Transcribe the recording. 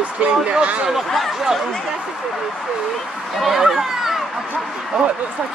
Cleaned it out. Oh, it looks like.